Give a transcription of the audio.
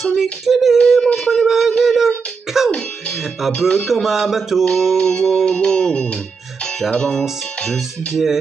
Son équilibre entre les vagues et le chaos, un peu comme un bateau. Oh. J'avance, je suis fier.